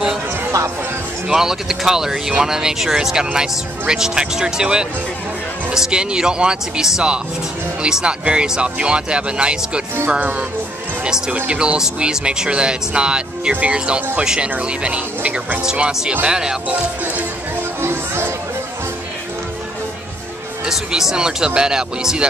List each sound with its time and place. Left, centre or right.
1.3 s speech: centre; by 10.4 s right
11.1 s speech: centre
17.8 s chatter: right
20.6 s speech: centre